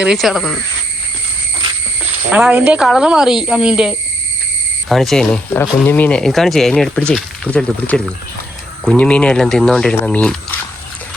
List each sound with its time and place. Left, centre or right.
0.0 s speech: centre
2.3 s speech: centre